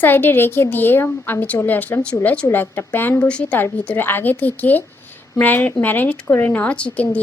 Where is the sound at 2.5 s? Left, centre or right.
Left.